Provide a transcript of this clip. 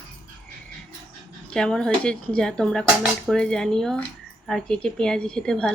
কেমন হয়েছে যা তোমরা কমেন্ট করে জানিও। আর কে কে পেঁয়াজি খেতে ভালো।